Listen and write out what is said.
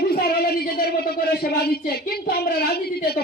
Officer হলে নিজেদের মতো করে সেবা দিচ্ছে, কিন্তু আমরা রাজনীতিতে।